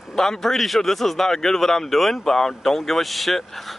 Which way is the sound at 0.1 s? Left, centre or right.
Centre.